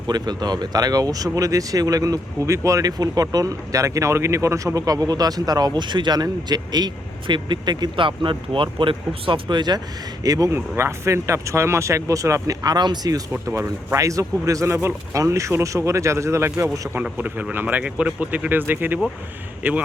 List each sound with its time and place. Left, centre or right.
0.1 s speech: right
10.2 s speech: right
10.5 s speech: right
13.4 s speech: right
17.0 s speech: right